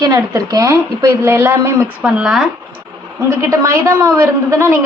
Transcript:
எடுத்திருக்கேன். இப்போ இதில் எல்லாமே மிக்ஸ் பண்ணலாம். உங்ககிட்ட மைதா மாவு இருந்ததுன்னா நீங்கள்